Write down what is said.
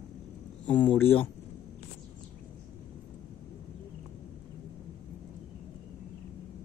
O murió.